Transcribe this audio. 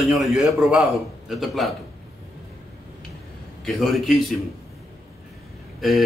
Señores, yo he probado este plato. Quedó riquísimo.